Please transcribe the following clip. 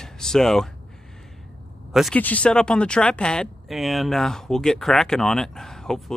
So let's get you set up on the tripod and we'll get cracking on it.